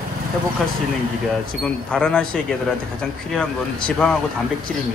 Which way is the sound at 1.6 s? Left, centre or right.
Centre.